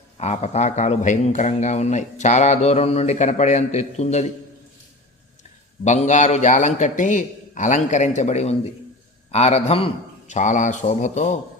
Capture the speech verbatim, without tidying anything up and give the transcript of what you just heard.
ఆ పతాకాలు భయంకరంగా ఉన్నాయి. చాలా దూరం నుండి కనపడే అంత ఎత్తుందది. బంగారు జాలం కట్టి అలంకరించబడి ఉంది. ఆ రథం చాలా శోభతో.